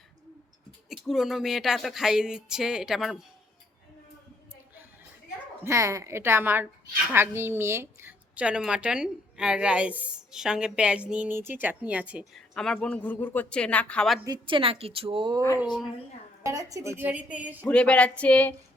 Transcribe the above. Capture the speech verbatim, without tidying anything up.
কুড়োনো মেয়েটা তো খাইয়ে দিচ্ছে। এটা আমার, হ্যাঁ, এটা আমার ভাগ্নি মেয়ে। চলো, মাটন আর রাইস, সঙ্গে পেঁয়াজ নিয়ে নিয়েছি, চাটনি আছে। আমার বোন ঘুরঘুর করছে, না খাবার দিচ্ছে না কিছু। ও বেড়াচ্ছে দিদি বাড়িতে। ঘুরে বেড়াচ্ছে।